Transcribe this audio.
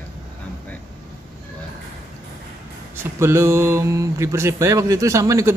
Sampai juara. Sebelum di Persebaya waktu itu sampean ikut